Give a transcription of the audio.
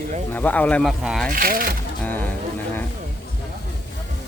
นะว่าเอาอะไรมาขาย นะฮะ